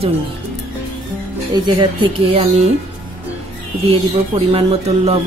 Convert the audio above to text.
জন্য। এই জায়গা থেকে আমি দিয়ে দিব পরিমাণ মতন লবণ।